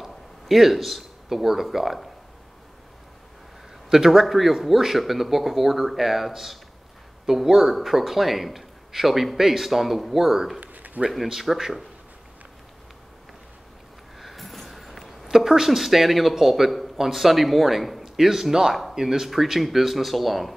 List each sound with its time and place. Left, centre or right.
0.0 s speech: centre
3.9 s a man's voice: centre
10.6 s a sound: right
11.1 s a man's voice: centre
14.2 s a sound: centre
15.2 s a man's voice: centre